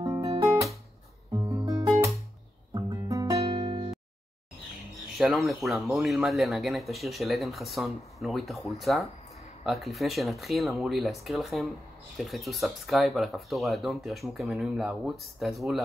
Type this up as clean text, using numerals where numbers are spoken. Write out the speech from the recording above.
שלום לכולם, בואו נלמד לנגן את השיר של עדן חסון, נוריד את החולצה. רק לפני שנתחיל, אמרו לי להזכיר לכם, תלחצו subscribe על הכפתור האדום, תירשמו כמנויים לערוץ, תעזרו.